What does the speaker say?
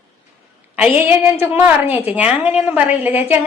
അയ്യയ്യ, ഞാൻ ചുമ്മാ പറഞ്ഞു ചേച്ചി, ഞാൻ അങ്ങനെയൊന്നും പറയില്ല ചേച്ചി.